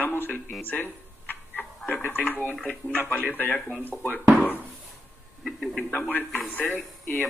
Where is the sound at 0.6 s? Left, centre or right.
Left.